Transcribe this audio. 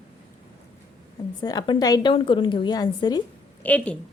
Answer आपण right down करून घेऊया. Answer is 18.